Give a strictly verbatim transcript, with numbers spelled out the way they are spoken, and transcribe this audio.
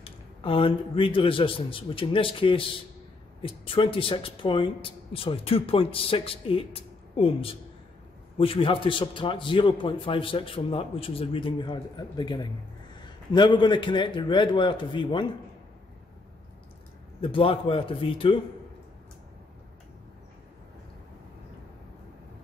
And read the resistance, which in this case is twenty-six point, sorry, two point six eight ohms, which we have to subtract zero point five six from that, which was the reading we had at the beginning. Now we're going to connect the red wire to V one, the black wire to V two,